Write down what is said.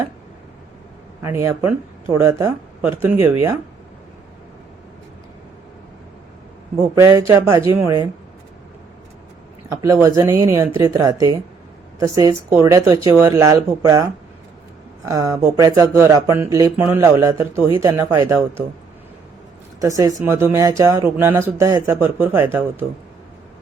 आणि आपण थोडं आता परतून घेऊया. भोपळ्याच्या भाजीमुळे आपलं वजनही नियंत्रित राहते. तसेच कोरड्या त्वचेवर लाल भोपळ्याचा गर आपण लेप म्हणून लावला तर तोही त्यांना फायदा होतो. तसेच मधुमेहाच्या रुग्णांना सुद्धा ह्याचा भरपूर फायदा होतो.